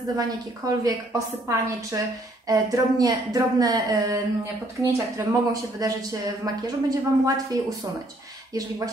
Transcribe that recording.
Zdecydowanie jakiekolwiek osypanie czy drobne potknięcia, które mogą się wydarzyć w makijażu, będzie Wam łatwiej usunąć. Jeżeli właśnie